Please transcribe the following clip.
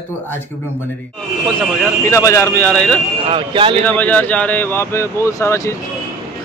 तो आज की वीडियो में बने रहिए। कौन सा बाजार? मीना बाजार में जा रहे हैं ना? हाँ, क्या मीना बाजार जा रहे हैं, वहाँ पे बहुत सारा चीज।